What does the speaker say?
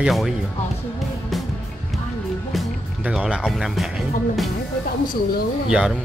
Voi cái gì vậy? Người ta gọi là ông Nam Hải. Ông Nam Hải có cái ống sườn lớn. Giờ đúng.